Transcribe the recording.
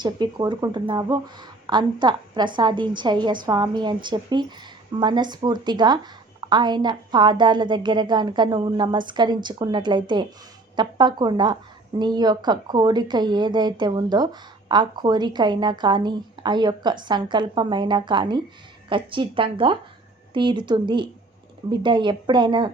చెప్పి కోరుకుంటున్నావో అంత ప్రసాదించయ్య స్వామి అని చెప్పి మనస్ఫూర్తిగా ఆయన పాదాల దగ్గర కనుక నువ్వు నమస్కరించుకున్నట్లయితే తప్పకుండా నీ యొక్క కోరిక ఏదైతే ఉందో ఆ కోరిక అయినా కానీ ఆ యొక్క సంకల్పమైనా కానీ ఖచ్చితంగా తీరుతుంది. బిడ్డ, ఎప్పుడైనా.